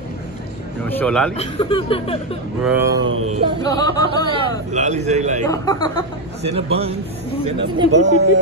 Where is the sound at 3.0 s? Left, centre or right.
Right.